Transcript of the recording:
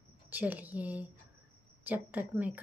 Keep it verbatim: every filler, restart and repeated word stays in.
चलिए जब तक मैं।